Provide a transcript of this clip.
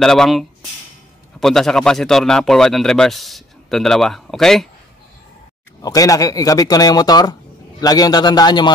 Dalawang punta sa capacitor na forward and reverse. Itong dalawa. Okay? Okay, ikabit ko na yung motor. Lagi yung tatandaan yung mga